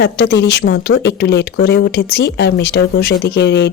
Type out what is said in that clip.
7:30 মতো, একটু লেট করে উঠেছি। আর মিস্টার ঘোষ এদিকে রেডি।